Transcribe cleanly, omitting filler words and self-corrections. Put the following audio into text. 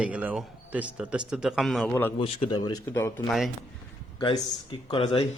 গেলে টেষ্টাৰতে কাম নহ'ব, লাগব স্ক্ৰুড্ৰাইভাৰ। স্ক্ৰুড্ৰাইভাৰটো নাই গাইজ, কি কৰা যায়?